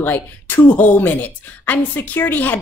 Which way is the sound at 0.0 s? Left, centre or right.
Left.